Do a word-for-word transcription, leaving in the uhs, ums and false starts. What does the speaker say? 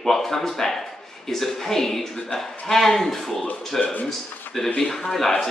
What comes back is a page with a handful of terms that have been highlighted.